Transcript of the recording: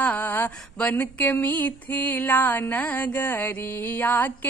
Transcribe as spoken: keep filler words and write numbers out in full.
बन के मिथिला नगरिया के।